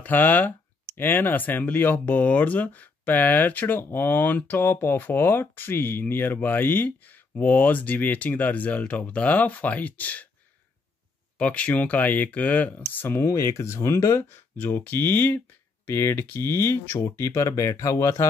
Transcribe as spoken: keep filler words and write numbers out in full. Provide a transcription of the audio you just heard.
था। An assembly of birds perched on top of a tree nearby was debating the result of the fight. पक्षियों का एक समूह, एक झुंड जो कि पेड़ की चोटी पर बैठा हुआ था।